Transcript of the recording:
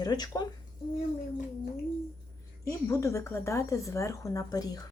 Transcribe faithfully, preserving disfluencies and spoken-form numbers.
Ручку і буду викладати зверху на пиріг.